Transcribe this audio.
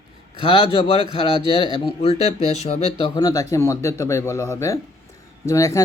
খাড়া জবর খারাজের এবং উল্টে পেশ হবে তখনও তাকে মধ্যে তবাই বলা হবে। যেমন এখানে।